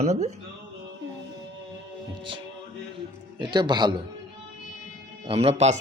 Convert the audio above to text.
বানাবে? আচ্ছা, এটা ভালো। আমরা 5।